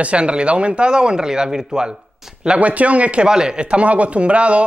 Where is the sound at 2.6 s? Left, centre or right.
Right.